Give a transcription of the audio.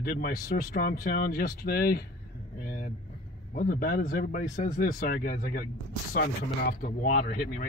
Did my Surströmming challenge yesterday, and wasn't as bad as everybody says this. Sorry guys, I got sun coming off the water, hit me right.